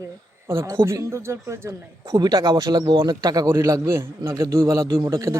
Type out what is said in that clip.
আচ্ছা, খুবই সৌন্দর্যের প্রয়োজন নাই। খুবই টাকা পয়সা লাগবে, অনেক টাকা করে লাগবে নাকি দুই বেলা দুই মুঠো খেতে?